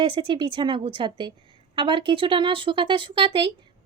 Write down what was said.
এসেছি বিছানা গুছাতে। আবার কিছুটা না শুকাতে শুকাতেই।